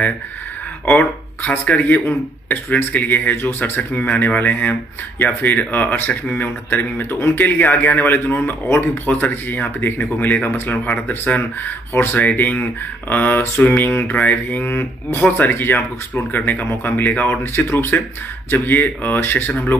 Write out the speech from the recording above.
है। और खासकर ये उन स्टूडेंट्स के लिए है जो 67वीं में आने वाले हैं या फिर 68वीं में, 69वीं में, तो उनके लिए आगे आने वाले दिनों में और भी बहुत सारी चीज़ें यहाँ पे देखने को मिलेगा। मसलन Bharat Darshan, horse riding, swimming, driving, बहुत सारी चीज़ें आपको एक्सप्लोर करने का मौका मिलेगा। और निश्चित रूप से जब ये सेशन हम लोग